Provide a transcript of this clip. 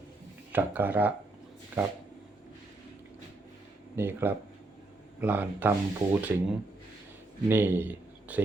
สักการะ ครับ นี่ครับ ลานธรรมภูสิงห์ นี่